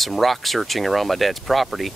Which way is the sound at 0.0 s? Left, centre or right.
Centre.